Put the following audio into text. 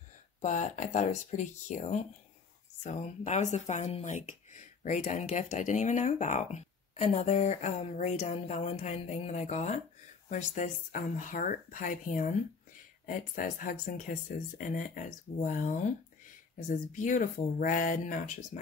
But I thought it was pretty cute. So that was a fun, like, Rae Dunn gift I didn't even know about. Another Rae Dunn Valentine thing that I got was this heart pie pan. It says hugs and kisses in it as well. It's this beautiful red, matches my